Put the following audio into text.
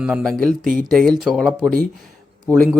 എന്നുണ്ടെങ്കിൽ തീറ്റയിൽ ചോളപ്പൊടി, പുളിങ്കുരു.